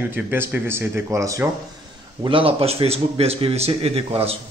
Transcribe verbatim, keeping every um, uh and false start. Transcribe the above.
يوتيوب بي اس بي في سي décoration ولا la page فيسبوك بي اس بي في سي et décoration.